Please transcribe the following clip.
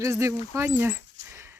Здивування.